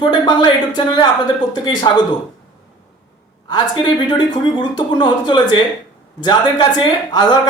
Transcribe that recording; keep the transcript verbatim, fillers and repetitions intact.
Infotech Bangla YouTube চ্যানেলে আপনাদের প্রত্যেকেই স্বাগত। আজকের এই ভিডিওটি খুবই গুরুত্বপূর্ণ হতে চলেছে যাদের কাছে আধার।